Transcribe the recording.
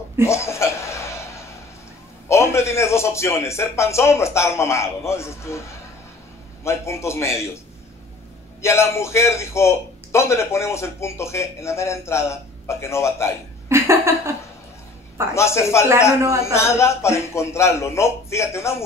¿No? Hombre, tienes dos opciones, ser panzón o estar mamado, ¿no? Dices tú, no hay puntos medios. Y a la mujer dijo, ¿dónde le ponemos el punto G? En la mera entrada, para que no batalle. No hace falta nada para encontrarlo. No, fíjate, una mujer.